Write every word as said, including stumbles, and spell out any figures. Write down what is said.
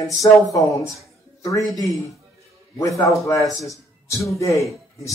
And cell phones three D without glasses today.